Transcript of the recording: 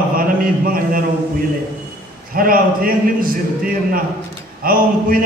Vana mi hmangaihna ropui leh Thlarau Thianghlim zirtirna a awmpuina.